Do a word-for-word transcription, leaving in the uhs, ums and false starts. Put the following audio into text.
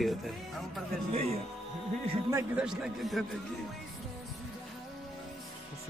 تنقد اش تنقد.